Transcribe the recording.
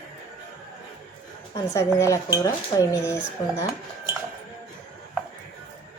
పనస గింజల కూర పొయ్యి మీద వేసుకుందాం.